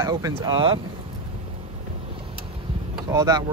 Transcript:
Opens up. So all that work.